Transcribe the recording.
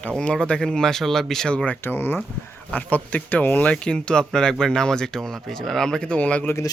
ওড়নাটা দেখেন মাশাআল্লাহ বিশাল বড় একটা ওড়না। আর প্রত্যেকটা ওড়নায় কিন্তু আপনারা একবার নামাজ একটা ওড়না পেয়ে যাবেন। আর আমরা কিন্তু ওড়নাগুলো কিন্তু